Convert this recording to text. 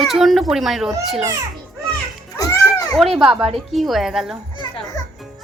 প্রচণ্ড পরিমাণে রোদ ছিল। ওরে বাবারে, কি হয়ে গেল।